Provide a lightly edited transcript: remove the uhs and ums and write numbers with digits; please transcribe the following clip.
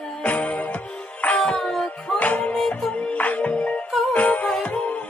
आँखों में तुमको भरूं।